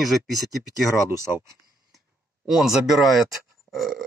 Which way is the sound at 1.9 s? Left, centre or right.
Centre.